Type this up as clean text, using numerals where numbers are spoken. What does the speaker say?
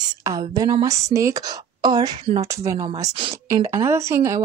A venomous snake or not venomous. And another thing I